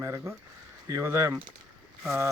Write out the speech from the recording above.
మేరకు ఈ ఉదయం.